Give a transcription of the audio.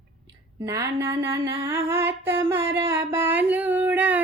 નાના નાના હાથ મારા બાલુડા.